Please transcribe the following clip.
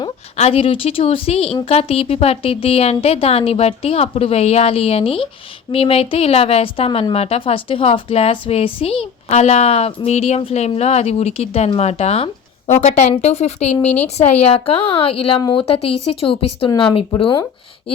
అది రుచి చూసి ఇంకా తీపి పట్టిద్ది అంటే దాన్ని బట్టి అప్పుడు వేయాలి అని మేమైతే ఇలా వేస్తామన్నమాట. First half glass వేసి అలా మీడియం ఫ్లేమ్లో అది ఉడికిద్ది అనమాట. ఒక 10 to 15 minutes అయ్యాక ఇలా మూత తీసి చూపిస్తున్నాం ఇప్పుడు.